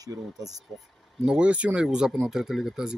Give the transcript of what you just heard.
Тази спорт. Много е силна Югозападна трета лига тази.